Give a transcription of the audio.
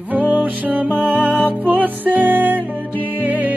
Vou chamar você de.